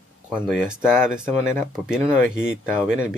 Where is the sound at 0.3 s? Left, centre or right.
Centre.